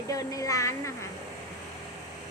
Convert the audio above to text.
เดินในร้านนะคะ